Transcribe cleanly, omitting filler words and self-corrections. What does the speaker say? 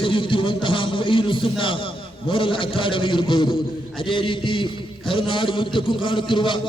ಕರೆಯುತ್ತಿರುವಂತಹ ಮುಈನು ಸುನ್ನ moral academy ಇರಬಹುದು. ಅದೇ ರೀತಿ ಕರುನಾಡು ಉದ್ದಕ್ಕೂ ಕಾಣುತ್ತಿರುವ.